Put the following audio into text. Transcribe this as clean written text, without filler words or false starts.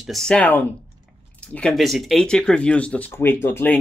The sound, you can visit atechreviews.squeak.link.